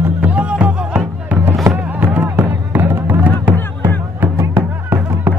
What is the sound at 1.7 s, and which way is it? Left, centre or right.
Music, right.